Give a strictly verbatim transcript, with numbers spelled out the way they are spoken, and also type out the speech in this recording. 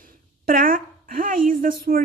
pra raiz da sua